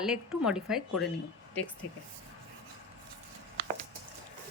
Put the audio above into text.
একটু মডিফাই করে নিও টেক্সট থেকে।